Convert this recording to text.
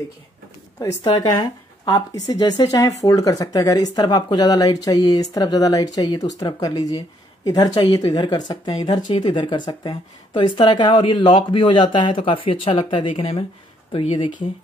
देखिए तो इस तरह का है। आप इसे जैसे चाहे फोल्ड कर सकते हैं। अगर इस तरफ आपको ज़्यादा लाइट चाहिए, इस तरफ ज़्यादा लाइट चाहिए तो उस तरफ कर लीजिए, इधर चाहिए तो इधर कर सकते हैं, इधर चाहिए तो इधर कर सकते हैं। तो इस तरह का है और ये लॉक भी हो जाता है, तो काफ़ी अच्छा लगता है देखने में। तो ये देखिए।